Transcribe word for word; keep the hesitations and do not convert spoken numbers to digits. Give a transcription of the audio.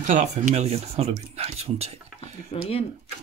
Look at that for a million. That would have been nice, wouldn't it? That'd be brilliant.